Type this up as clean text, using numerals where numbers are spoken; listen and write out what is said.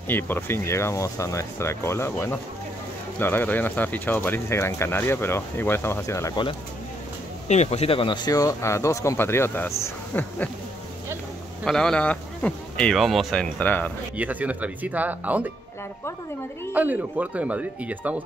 Y por fin llegamos a nuestra cola. Bueno, la verdad que todavía no está fichado París, dice Gran Canaria, pero igual estamos haciendo la cola. Y mi esposita conoció a dos compatriotas. Hola, hola. Y vamos a entrar. Y esa ha sido nuestra visita. ¿A dónde? Al aeropuerto de Madrid. Al aeropuerto de Madrid. Y ya estamos.